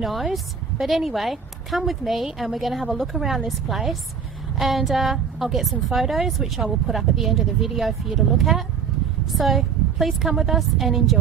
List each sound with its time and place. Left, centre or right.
0.0 s speech: centre